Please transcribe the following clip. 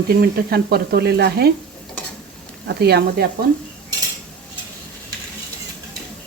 3 मिनटं छान परतवलेलं आहे. आता यामध्ये आपण